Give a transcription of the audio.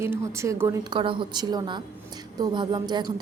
দিন হচ্ছে গণিত করা হচ্ছিল না, তো ভাবলাম যে এখন।